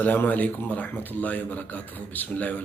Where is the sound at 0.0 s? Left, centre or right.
Left.